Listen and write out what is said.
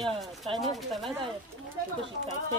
Tại nước tại lấy đây, tôi chỉ tại.